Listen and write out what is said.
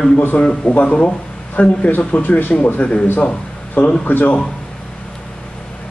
이곳을 오가도록 하나님께서 조치하신 것에 대해서 저는 그저.